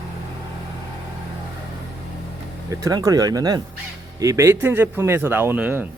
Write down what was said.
네, 트렁크를 열면은 이 메이튼 제품에서 나오는